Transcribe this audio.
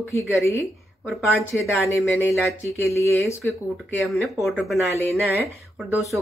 सूखी गरी और 5-6 दाने मैंने इलायची के लिए इसके कूट के हमने पाउडर बना लेना है। और 200